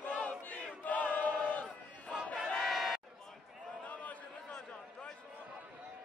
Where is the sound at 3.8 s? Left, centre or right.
Left.